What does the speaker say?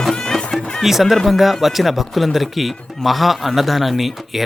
ఈ సందర్భంగా వచ్చిన భక్తులందరికీ మహా అన్నదానాన్ని.